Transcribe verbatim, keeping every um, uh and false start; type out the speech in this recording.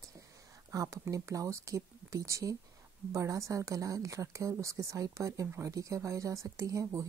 आप अपने ब्लाउज़ के पीछे बड़ा सा गला रखकर उसके साइड पर एम्ब्रॉयडरी करवाई जा सकती है। वो।